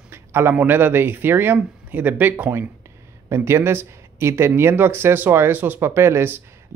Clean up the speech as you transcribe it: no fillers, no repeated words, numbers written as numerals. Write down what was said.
a la moneda de Ethereum y de Bitcoin, ¿me entiendes? Y teniendo acceso a esos papeles,